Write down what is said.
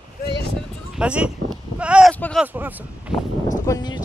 Vas-y. Ah, c'est pas grave, c'est pas grave ça. C'est encore une minute.